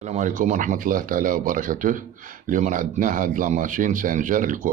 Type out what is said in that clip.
السلام عليكم ورحمة الله تعالى وبركاته. اليوم عندنا هاد la machine Singer.